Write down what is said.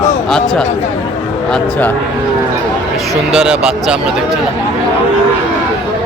আচ্ছা আচ্ছা, বেশ সুন্দর বাচ্চা আমরা দেখছিলাম।